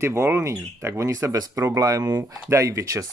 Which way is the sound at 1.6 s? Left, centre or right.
Right.